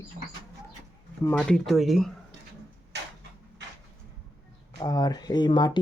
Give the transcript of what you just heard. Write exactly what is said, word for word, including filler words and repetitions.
মাটির তৈরি। আর এই মাটি।